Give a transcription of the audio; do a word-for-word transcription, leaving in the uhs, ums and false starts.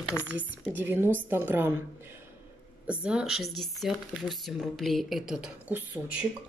Здесь девяносто грамм. За шестьдесят восемь рублей этот кусочек.